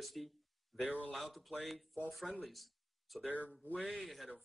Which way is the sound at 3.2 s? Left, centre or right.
Left.